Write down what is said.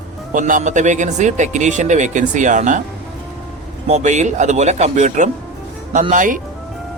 ഒന്നാമത്തെ വേക്കൻസി ടെക്നീഷ്യന്റെ വേക്കൻസിയാണ്. മൊബൈൽ അതുപോലെ കമ്പ്യൂട്ടറും നന്നായി.